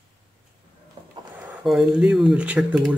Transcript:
Finally, we will check the voltage.